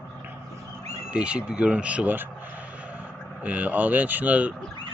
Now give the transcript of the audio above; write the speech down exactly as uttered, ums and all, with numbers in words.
Değişik bir görüntüsü var. Ee, ağlayan çınar.